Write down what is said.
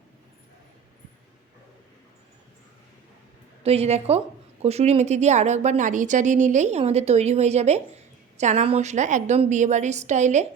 তো এই যে দেখো, কসুরি মেথি দিয়ে আরও একবার নাড়িয়ে চাড়িয়ে নিলেই আমাদের তৈরি হয়ে যাবে চানা মশলা একদম বিয়েবাড়ির স্টাইলে।